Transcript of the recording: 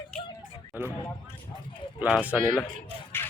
Ano? Plaza nila.